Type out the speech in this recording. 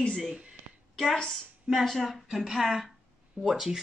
Easy. Guess, measure, compare. What do you